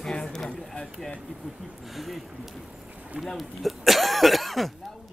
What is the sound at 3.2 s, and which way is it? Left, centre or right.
Speech, centre.